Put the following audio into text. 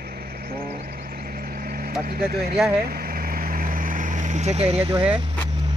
तो बाकी का जो एरिया है, पीछे का एरिया जो है।